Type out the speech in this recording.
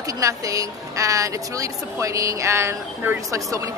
Nothing, and it's really disappointing, and there were just like so many